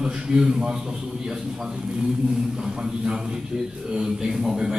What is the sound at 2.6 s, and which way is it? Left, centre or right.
A man's voice, centre.